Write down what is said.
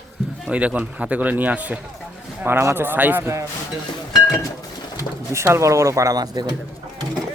ওই দেখুন হাতে করে নিয়ে আসছে। পাড়া মাছের সাইজ কি বিশাল বড় বড় পাড়া মাছ দেখুন।